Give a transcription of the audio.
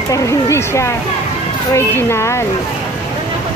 Pero hindi siya original.